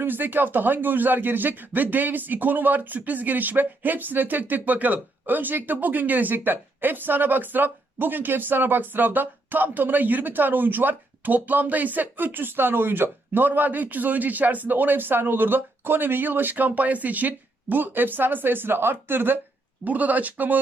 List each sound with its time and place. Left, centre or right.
0.0 s speech: right